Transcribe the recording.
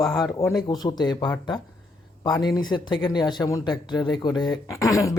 পাহাড় অনেক উঁচুতে, এই পাহাড়টা পানি নিচের থেকে নিয়ে আসে এমন ট্র্যাক্টরে করে।